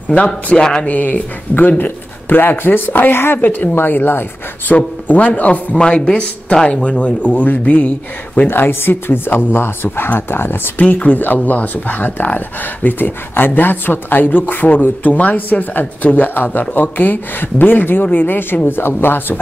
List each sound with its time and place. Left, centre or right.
0.5 s speech: centre
0.8 s speech: left
4.7 s speech: left
8.5 s speech: left
10.8 s speech: left